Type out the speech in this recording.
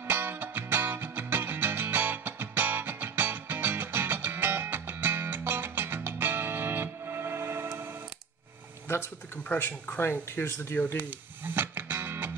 That's with the compression cranked. Here's the DOD.